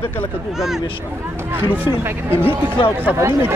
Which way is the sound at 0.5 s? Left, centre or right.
Centre.